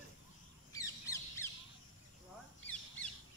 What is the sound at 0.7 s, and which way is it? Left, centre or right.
Bird, centre.